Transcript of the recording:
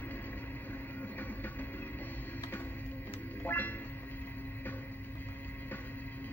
(no speech)